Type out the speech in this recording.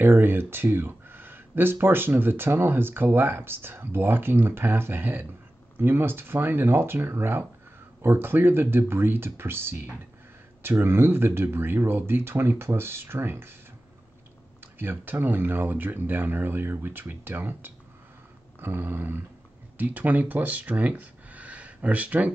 Area 2. This portion of the tunnel has collapsed, blocking the path ahead. You must find an alternate route or clear the debris to proceed. To remove the debris, roll d20 plus strength. If you have tunneling knowledge written down earlier, which we don't. D20 plus strength. Our strength